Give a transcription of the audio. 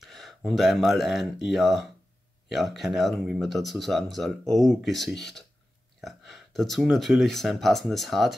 Und einmal ein, ja, keine Ahnung, wie man dazu sagen soll, Oh-Gesicht. Ja. Dazu natürlich sein passendes Hard.